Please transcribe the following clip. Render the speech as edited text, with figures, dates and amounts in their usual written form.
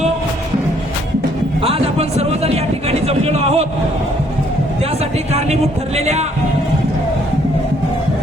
आज आपण सर्वजण या ठिकाणी जमलेलो आहोत, त्यासाठी कारणीभूत ठरलेल्या.